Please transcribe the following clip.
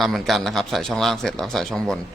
ทำเหมือนกันนะครับ ใส่ช่องล่างเสร็จแล้วใส่ช่องบน